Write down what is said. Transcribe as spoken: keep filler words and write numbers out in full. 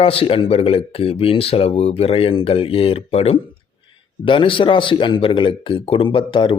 ராசி அன்பர்களுக்கு வீண் செலவு விரயங்கள் ஏற்படும். தனுசு ராசி அன்பர்களுக்கு குடும்பத்தார்.